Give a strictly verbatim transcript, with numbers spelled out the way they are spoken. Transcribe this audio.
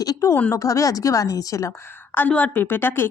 একটু অন্যভাবে আজকে বানিয়েছিলাম। আলু আর পেঁপেটাকে।